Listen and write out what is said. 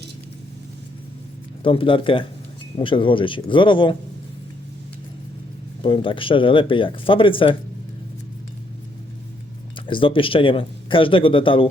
Tą pilarkę muszę złożyć wzorowo. Powiem tak szczerze, lepiej jak w fabryce. Z dopieszczeniem każdego detalu.